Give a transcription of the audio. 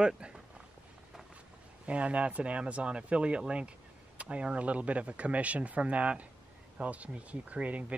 And that's an Amazon affiliate link. I earn a little bit of a commission from that. Helps me keep creating videos.